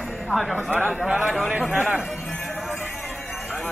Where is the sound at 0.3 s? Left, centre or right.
Centre.